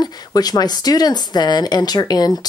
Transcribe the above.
which my students then enter into.